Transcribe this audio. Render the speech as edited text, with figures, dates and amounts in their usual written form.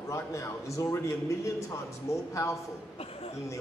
Right now is already a million times more powerful than the